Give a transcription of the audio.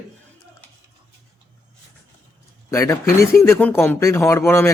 গাড়িটা ফিনিশিং দেখুন, কমপ্লিট হওয়ার পর আমি।